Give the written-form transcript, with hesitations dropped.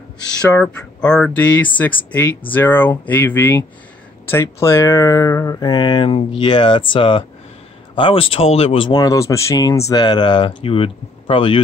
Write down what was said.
Sharp RD680AV tape player, and yeah, it's I was told it was one of those machines that you would probably use.